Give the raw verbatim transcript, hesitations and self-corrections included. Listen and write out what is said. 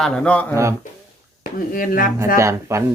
ล่ะเนาะ ครับ มืออื่นรับทรัพย์ อาจารย์ฝัน